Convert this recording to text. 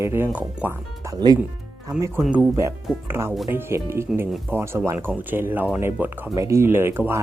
เรื่องของความทะลึ่งทำให้คนดูแบบพวกเราได้เห็นอีกหนึ่งพรสวรรค์ของเจนลอในบท comedy เลยก็ว่า